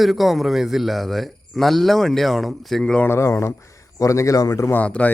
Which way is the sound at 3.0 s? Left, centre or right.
Left.